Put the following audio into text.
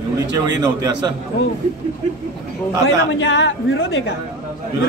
निवडीच्या वेळी नव्हते असं? हो, पहिला म्हणजे हा विरोध आहे का? विरोध.